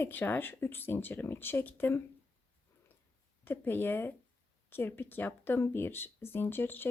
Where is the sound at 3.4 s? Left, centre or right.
Left.